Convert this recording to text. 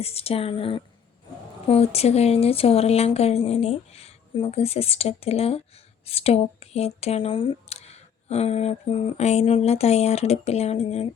സിസ്റ്റാണ്. അപ്പോൾ ഉച്ച കഴിഞ്ഞ് ചോറെല്ലാം കഴിഞ്ഞിനി നമുക്ക് സിസ്റ്റത്തിൽ സ്റ്റോക്ക് കയറ്റണം. അപ്പം അതിനുള്ള തയ്യാറെടുപ്പിലാണ് ഞാൻ.